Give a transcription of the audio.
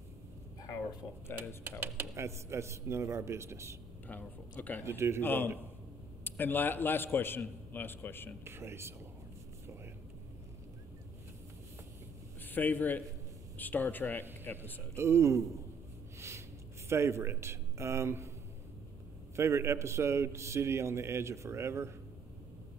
Powerful. That is powerful. That's none of our business. Powerful. Okay. The dude who wrote it. And last question. Last question. Praise the Lord. Go ahead. Favorite Star Trek episode? Ooh. Favorite. Favorite episode, City on the Edge of Forever.